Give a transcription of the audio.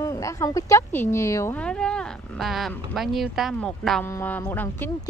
Nó không có chất gì nhiều hết á. Mà bao nhiêu ta, 1 đồng, 1 đồng 99.